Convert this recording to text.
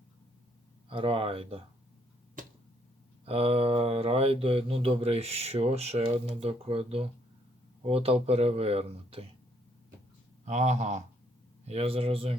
Райда. Райдо, ну добре, що? Ще одну докладу. Отал перевернутий. Ага, я зрозумів.